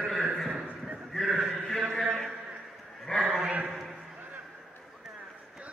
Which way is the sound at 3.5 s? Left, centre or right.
Right.